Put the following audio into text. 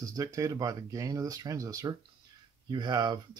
Is dictated by the gain of this transistor. You have